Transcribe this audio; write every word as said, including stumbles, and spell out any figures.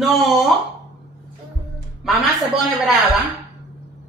No. Mamá se pone brava.